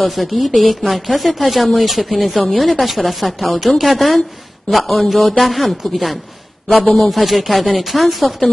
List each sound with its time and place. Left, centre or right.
0.0 s speech: centre